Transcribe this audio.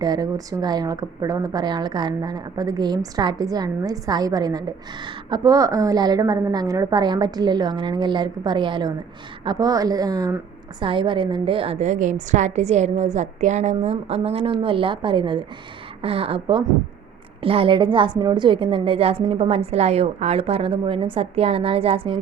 വീട്ടുകാരെ കുറിച്ചും കാര്യങ്ങളൊക്കെ ഇവിടെ വന്ന് പറയാനുള്ള കാരണം എന്താണ്? അപ്പോൾ അത് ഗെയിം സ്ട്രാറ്റജി ആണെന്ന് സായി പറയുന്നുണ്ട്. അപ്പോൾ ലാലേട്ടൻ പറയുന്നുണ്ട് അങ്ങനെയോട് പറയാൻ പറ്റില്ലല്ലോ, അങ്ങനെയാണെങ്കിൽ എല്ലാവർക്കും പറയാമല്ലോ എന്ന്. അപ്പോൾ സായി പറയുന്നുണ്ട് അത് ഗെയിം സ്ട്രാറ്റജി ആയിരുന്നു, അത് സത്യമാണെന്നും ഒന്നങ്ങനെയൊന്നുമല്ല പറയുന്നത്. അപ്പോൾ ലാലേട്ടൻ ജാസ്മിനോട് ചോദിക്കുന്നുണ്ട്, ജാസ്മിൻ ഇപ്പോൾ മനസ്സിലായോ ആൾ പറഞ്ഞത് മുഴുവനും സത്യമാണെന്നാണ് ജാസ്മിൻ.